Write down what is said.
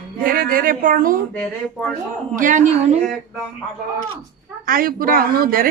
धेरै धेरै पढ्नु, धेरै पढ्नु, ज्ञानी हुनु, एकदम अब आयु पुरा हुनु, धेरै।